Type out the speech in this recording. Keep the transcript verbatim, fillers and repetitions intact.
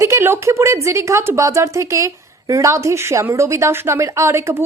এদিকে লক্ষ্মীপুরের জিরিঘাট বাজার থেকে রাধেশ্যাম রবিদাস নামের আরেক।